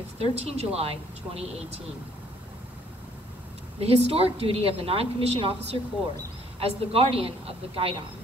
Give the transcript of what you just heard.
13 July 2018. The historic duty of the Noncommissioned Officer Corps as the guardian of the guidon.